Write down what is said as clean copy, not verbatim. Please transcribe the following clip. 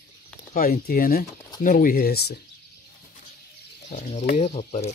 هاي انتهينا، نرويها هسه. هاي نرويها بهالطريقة.